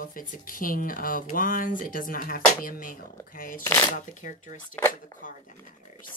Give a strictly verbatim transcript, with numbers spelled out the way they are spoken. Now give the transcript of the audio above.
If it's a King of Wands, it does not have to be a male, okay? It's just about the characteristics of the card that matters.